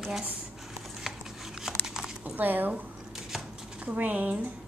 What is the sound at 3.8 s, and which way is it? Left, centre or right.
Speech, right.